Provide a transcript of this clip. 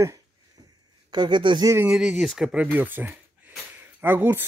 Как это зелень и редиска пробьется. Огурцы.